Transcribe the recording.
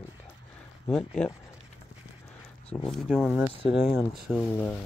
But yep. So we'll be doing this today until